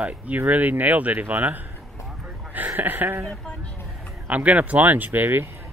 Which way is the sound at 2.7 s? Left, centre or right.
Right.